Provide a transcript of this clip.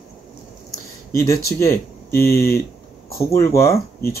이 내측에 이 거골과 이